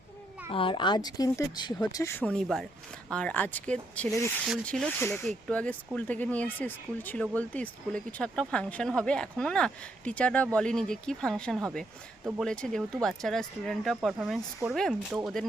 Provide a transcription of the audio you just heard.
আর আজ কিন্তু হচ্ছে শনিবার, আর আজকে ছেলের স্কুল ছিল, ছেলেকে একটু আগে স্কুল থেকে নিয়ে এসেছি। স্কুল ছিল বলতে স্কুলে কিছু একটা ফাংশন হবে, এখনও না টিচাররা বলেনি যে কী ফাংশন হবে। তো বলেছে যেহেতু বাচ্চারা স্টুডেন্টরা পারফরমেন্স করবে, তো ওদের।